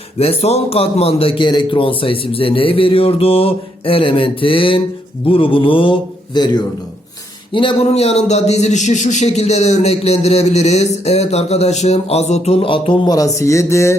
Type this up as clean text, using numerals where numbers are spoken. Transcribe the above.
Ve son katmandaki elektron sayısı bize ne veriyordu? Elementin grubunu veriyordu. Yine bunun yanında dizilişi şu şekilde de örneklendirebiliriz. Evet arkadaşım, azotun atom numarası 7.